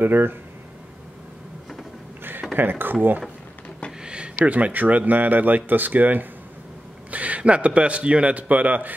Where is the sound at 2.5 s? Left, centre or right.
Right.